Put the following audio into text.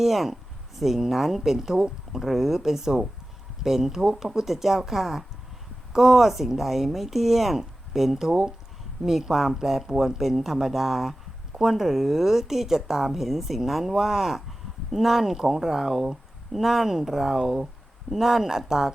ยง สิ่งนั้นเป็นทุกข์หรือเป็นสุข เป็นทุกข์พระพุทธเจ้าค่ะ ก็สิ่งใดไม่เที่ยง เป็นทุกข์ มีความแปรปรวนเป็นธรรมดา ควรหรือที่จะตามเห็นสิ่งนั้นว่า นั่นของเรา นั่นเรา นั่นอัตตา